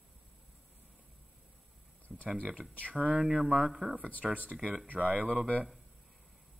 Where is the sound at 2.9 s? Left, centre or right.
Right.